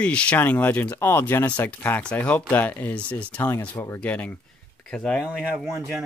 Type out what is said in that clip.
Shining Legends, all Genesect packs. I hope that is telling us what we're getting, because I only have one